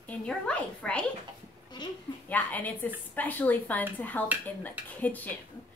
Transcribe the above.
in your life, right? Yeah, and it's especially fun to help in the kitchen.